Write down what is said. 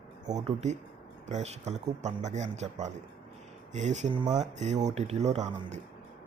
OTT ప్రేక్షకులకు పండగే అని చెప్పాలి. ఏ సినిమా ఏ ఓటీటీలో రానుంది?